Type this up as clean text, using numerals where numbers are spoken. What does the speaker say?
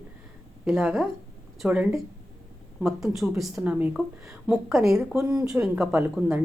ఇలాగా చూడండి, మొత్తం చూపిస్తున్నా మీకు. ముక్క అనేది కొంచెం ఇంకా పలుకుందండి.